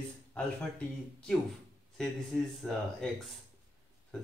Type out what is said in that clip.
Alpha t cube, say this is x. So